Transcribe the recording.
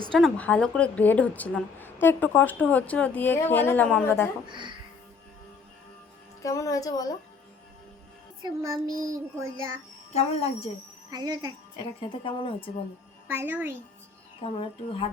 না ভালো করে গ্রেড হচ্ছিল না, তো একটু কষ্ট হচ্ছিলো, দিয়ে খেয়ে নিলাম আমরা। দেখো কেমন হয়েছে বলো? মামি গোলা। কেমন লাগছে? ভালো লাগছে। এটা খেতে কেমন হয়েছে বলো? ভালো হয়েছে। কেমন একটু হাত।